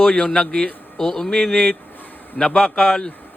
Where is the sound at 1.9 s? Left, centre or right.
Left.